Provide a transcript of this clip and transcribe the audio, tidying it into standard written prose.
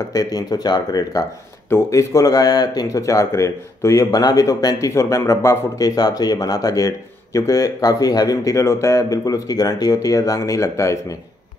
सकते 304 क्रेट का। तो इसको लगाया है 304 क्रेट। तो ये बना भी तो 3500 रुपये मुरब्बा फुट के हिसाब से ये बना था गेट, क्योंकि काफ़ी हैवी मटेरियल होता है, बिल्कुल उसकी गारंटी होती है, जंग नहीं लगता है इसमें।